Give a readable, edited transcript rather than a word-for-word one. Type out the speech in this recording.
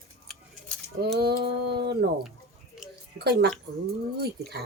เออ หนอ เคยมัก เอ้ย คือถา